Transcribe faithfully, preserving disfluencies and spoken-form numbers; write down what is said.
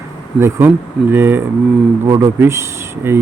দেখুন যে board office এই।